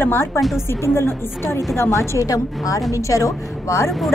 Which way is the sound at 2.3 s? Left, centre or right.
Left.